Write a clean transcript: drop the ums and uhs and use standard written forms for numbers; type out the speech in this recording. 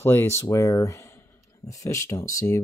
Place where the fish don't see.